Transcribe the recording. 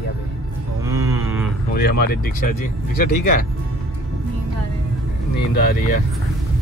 और ये हमारी दीक्षा जी। दीक्षा ठीक है? नींद आ रही है।